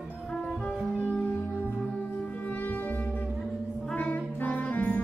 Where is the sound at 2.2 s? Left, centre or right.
Left.